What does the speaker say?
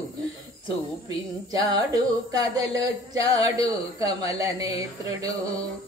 చూపించాడు కదలొచ్చాడు కమలనేత్రుడు.